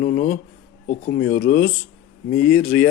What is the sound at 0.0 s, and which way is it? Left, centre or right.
Speech, left.